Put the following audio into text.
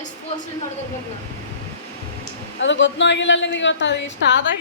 ಎಷ್ಟು ಫೋರ್ಸ್ ಹೊಡೆದಿರ್ಬೇಕು ನಾ. ಅದು ಗೊತ್ತೂ ಆಗಿಲ್ಲ ನಿನಗೆ ಇವತ್ತು. ಅದು ಇಷ್ಟ ಆದಾಗ.